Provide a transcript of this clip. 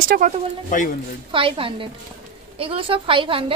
এটা কত বললেন? 500। 500। এগুলো সব 500।